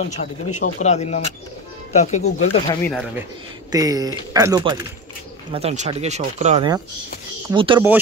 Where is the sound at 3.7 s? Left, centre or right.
Centre.